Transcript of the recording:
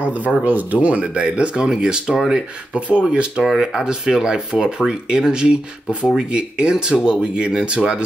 All the Virgos doing today? Let's go and get started. Before we get started, I just feel like for a pre-energy, before we get into what we're getting into, I just